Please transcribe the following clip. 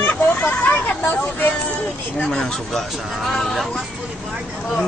Mo man ang suga sa Manila.